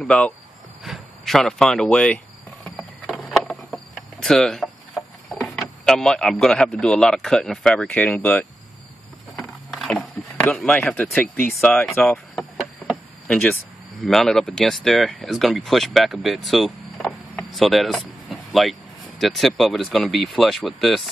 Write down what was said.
About trying to find a way to, I'm gonna have to do a lot of cutting and fabricating, but I might have to take these sides off and just mount it up against there. It's gonna be pushed back a bit too, so that it's like the tip of it is gonna be flush with this.